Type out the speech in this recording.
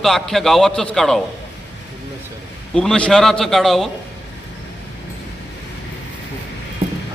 तर अख्ख्या गावाचंच काढावं, पूर्ण शहराचं काढावं.